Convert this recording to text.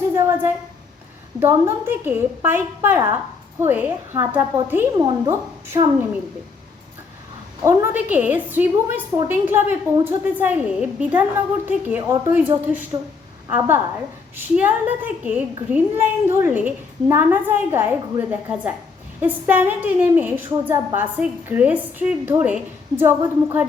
যাওয়া যায়। দমদম থেকে পাইকপাড়া হয়ে হাঁটা পথেই মণ্ডপ সামনে মিলবে। অন্যদিকে শ্রীভূমি স্পোর্টিং ক্লাবে পৌঁছতে চাইলে বিধাননগর থেকে অটোই যথেষ্ট। আবার শিয়ালদা থেকে গ্রিন লাইন ধরলে নানা জায়গায় ঘুরে দেখা যায়। এসপ্ল্যানেডে নেমে সোজা বাসে গ্রে স্ট্রিট ধরে জগৎ মুখার্জি।